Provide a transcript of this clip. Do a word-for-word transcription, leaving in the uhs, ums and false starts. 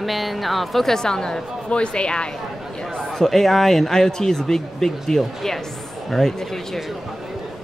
Main uh, focus on the voice A I. Yes. So A I and I O T is a big, big deal. Yes. All right. In the future.